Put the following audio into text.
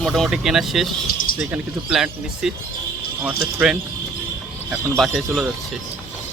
মোটামুটি কেনা শেষ। তো এখানে কিছু প্ল্যান্ট নিচ্ছি, আমার সাথে ফ্রেন্ড, এখন বাসায় চলে যাচ্ছি।